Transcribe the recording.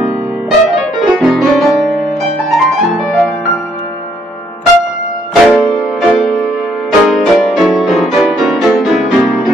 (no speech)